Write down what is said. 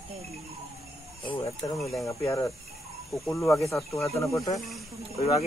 ඔව්, ඇත්තටම දැන් අපි අර කුකුල්ලු වගේ සත්තු හදනකොට ඔය වගේ.